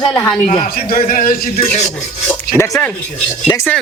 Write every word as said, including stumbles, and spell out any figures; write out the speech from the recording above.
দেখছেন দেখছেন।